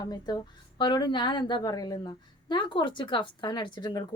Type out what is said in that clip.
സമയത്തോ അവരോട് ഞാൻ എന്താ പറയലെന്നാ, ഞാൻ കുറച്ച് കഫ്താൻ അടിച്ചിട്ട് നിങ്ങൾക്ക്.